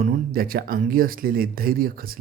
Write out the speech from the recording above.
म्हणून त्याच्या अंगी असलेले धैर्य खचले.